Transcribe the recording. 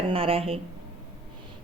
करणार आहे.